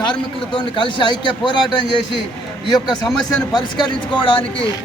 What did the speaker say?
కార్మికులతో కలిసి ఐక్య పోరాటం చేసి ఈ యొక్క సమస్యను పరిష్కరించుకోవడానికి.